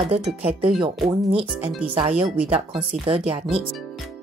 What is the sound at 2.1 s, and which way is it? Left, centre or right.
Speech, centre.